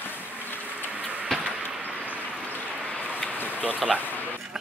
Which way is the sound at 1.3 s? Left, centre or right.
Centre.